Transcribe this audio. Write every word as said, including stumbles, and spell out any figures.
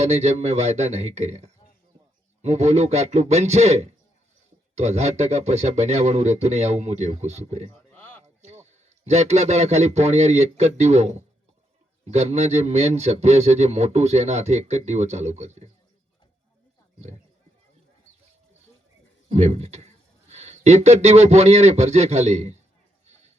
અને જેમ મેં વાયદા નહીં કર્યા, હું બોલું કે આટલું બનશે તો હજાર ટકા પૈસા બન્યા વણું રહેતું નહીં, આવું હું જેવું કહું છું ભાઈ. જ્યાં એટલા દાડા ખાલી પોણિયારી એક જ દીવો, ઘરના જે મેન સભ્ય છે, જે મોટું છે, એના હાથે એક જ દીવો ચાલુ કરજે. બે મિનિટ, એક જ દીવો પોણિયારે ભરજે ખાલી.